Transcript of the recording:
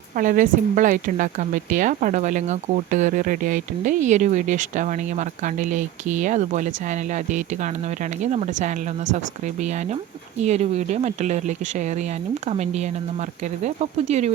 വളരെ സിമ്പിളായിട്ട് ഉണ്ടാക്കാൻ പറ്റിയ പടവലങ്ങ കൂട്ടുകറി റെഡി ആയിട്ടുണ്ട്. ഈ ഒരു വീഡിയോ ഇഷ്ടമാണെങ്കിൽ മറക്കാണ്ട് ലൈക്ക് ചെയ്യുക. അതുപോലെ ചാനൽ ആദ്യമായിട്ട് കാണുന്നവരാണെങ്കിൽ നമ്മുടെ ചാനലൊന്ന് സബ്സ്ക്രൈബ് ചെയ്യാനും ഈ ഒരു വീഡിയോ മറ്റുള്ളവരിലേക്ക് ഷെയർ ചെയ്യാനും കമൻറ്റ് ചെയ്യാനൊന്നും മറക്കരുത്. അപ്പോൾ പുതിയൊരു